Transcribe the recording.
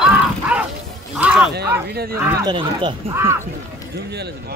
నేను చెప్తా.